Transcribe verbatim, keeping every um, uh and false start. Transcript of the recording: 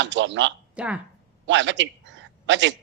ำท่วมเนาะ จ้า ห้วยมันสิมันสิ